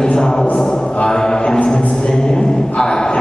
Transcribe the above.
Gonzalez. Aye. Councilman Sedano. Aye.